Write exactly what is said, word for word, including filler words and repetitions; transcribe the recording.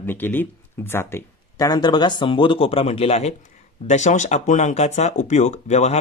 केली जाते. त्यानंतर बघा, संबोध कोपरा म्हटलेला आहे. दशांश अपूर्णांकाचा उपयोग व्यवहार.